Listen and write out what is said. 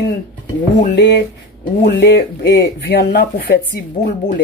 Woule, woule vyann nan pou fè ti boul boulèt.